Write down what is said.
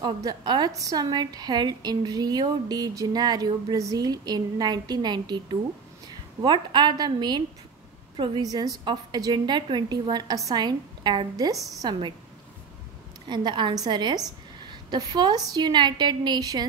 Of the Earth Summit held in Rio de Janeiro, Brazil in 1992. What are the main provisions of Agenda 21 assigned at this summit? And the answer is, the first United Nations